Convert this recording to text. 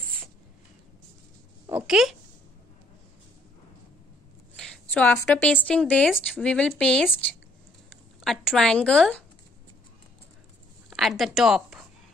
Okay. So after pasting this, we will paste a triangle at the top.